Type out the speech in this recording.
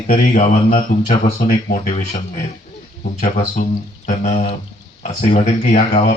तरी गावांना तुमच्यापासून एक मोटिवेशन मिळेल, तुमच्यापासून त्यांना असे वाटेल की या गावा.